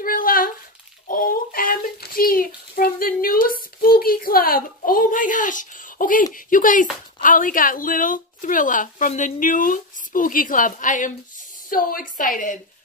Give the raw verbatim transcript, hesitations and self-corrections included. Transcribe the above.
Thrilla. O M G, from the new Spooky Club. Oh my gosh. Okay, you guys, Ollie got little Thrilla from the new Spooky Club. I am so excited.